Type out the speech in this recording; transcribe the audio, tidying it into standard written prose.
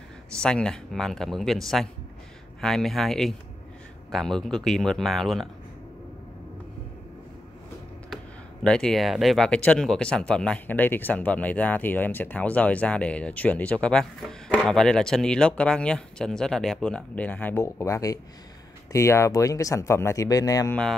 Xanh này, màn cảm ứng viền xanh, 22 inch, cảm ứng cực kỳ mượt mà luôn ạ. Đấy thì đây, và cái chân của cái sản phẩm này, đây thì cái sản phẩm này ra thì em sẽ tháo rời ra để chuyển đi cho các bác. Và đây là chân inox các bác nhé, chân rất là đẹp luôn ạ. Đây là hai bộ của bác ấy. Thì với những cái sản phẩm này thì bên em